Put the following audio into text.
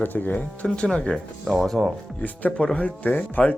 되게 튼튼하게 나와서 이 stepper를 할 때 발